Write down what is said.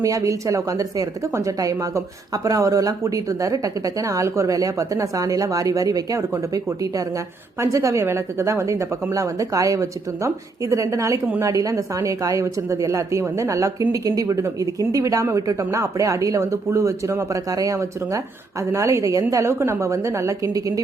Wheel சேர்ல உட்காந்துட்டு செய்யறதுக்கு கொஞ்சம் டைம் ஆகும். அப்புறம் அவர் எல்லாம் கூட்டிட்டு இருந்தாரு. டக்கு டக்குன்னு ஆளுக்கு ஒரு வேலையா பார்த்து நான் சாணியெல்லாம் வாரி வாரி வைக்க அவர் கொண்டு போய் கொட்டிட்டாருங்க. பஞ்சகவ்ய விளக்குக்கு தான் வந்து இந்த பக்கம்லாம் வந்து காய வச்சுட்டு இருந்தோம். இது 2 நாளைக்கு முன்னாடிலாம் அந்த சாணியை காய வச்சிருந்தது எல்லாத்தையும் வந்து நல்லா கிண்டி கிண்டி விடணும். இது கிண்டி விடாம விட்டுட்டோம்னா அப்படியே அடியில வந்து புழு வச்சிரும், அப்புறம் கரையா வச்சிருங்க. அதனால இதை எந்த அளவுக்கு நம்ம வந்து நல்லா கிண்டி கிண்டி